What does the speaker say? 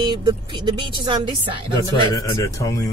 The beach is on this side. That's right, and they're tunneling.